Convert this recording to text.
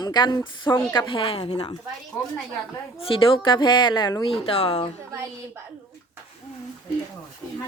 กันชงกาแฟพี่น้อง ขมนะหยอดเลย สิโดบกาแฟแล้วลุยต่อ สบายดีปะลุง